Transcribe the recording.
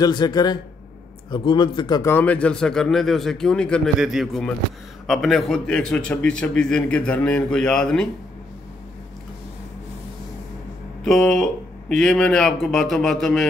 जलसे करें, हुकूमत का काम है जलसा करने दे, उसे क्यों नहीं करने देती हुकूमत? अपने खुद 126-26 दिन के धरने इनको याद नहीं। तो ये मैंने आपको बातों बातों में।